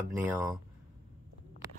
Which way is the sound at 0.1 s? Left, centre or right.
Centre.